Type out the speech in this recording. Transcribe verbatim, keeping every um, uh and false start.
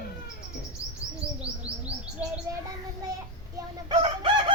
వేడి వేడి అన్నంలో ఏమైనా.